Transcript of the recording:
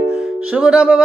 শুভ নব।